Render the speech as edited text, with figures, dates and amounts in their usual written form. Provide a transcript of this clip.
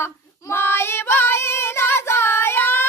माई बाईला जाया.